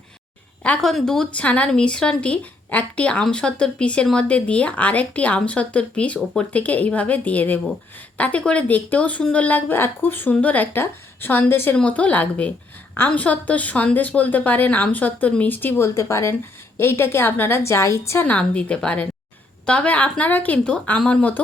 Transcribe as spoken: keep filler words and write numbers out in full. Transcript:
এখন দুধ ছানার মিশ্রণটি একটি আমসত্ত্বর পিসের মধ্যে দিয়ে আরেকটি আমসত্ত্বর পিস ওপর থেকে এইভাবে দিয়ে দেব। তাতে করে দেখতেও সুন্দর লাগবে আর খুব সুন্দর একটা সন্দেশের মতো লাগবে। আমসত্ত্বর সন্দেশ বলতে পারেন, আমসত্ত্বর মিষ্টি বলতে পারেন, এইটাকে আপনারা যা ইচ্ছা নাম দিতে পারেন। তবে আপনারা কিন্তু আমার মতো।